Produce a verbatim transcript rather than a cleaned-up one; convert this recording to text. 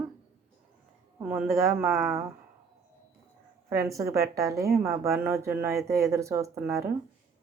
ముందుగా మా ఫ్రెండ్స్కి పెట్టాలి. మా బన్ను జున్ను అయితే ఎదురు చూస్తున్నారు.